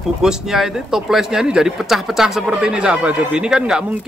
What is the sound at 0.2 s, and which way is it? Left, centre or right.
Speech, centre.